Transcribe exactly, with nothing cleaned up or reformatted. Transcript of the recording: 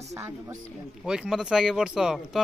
আগে পড়ছিলাম। ওই মাদ্রাসা আগে পড়ছো? তোমার।